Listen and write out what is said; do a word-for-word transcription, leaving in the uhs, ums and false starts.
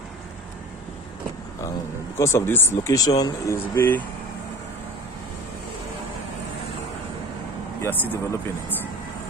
Um, because of this location is be we are still developing it.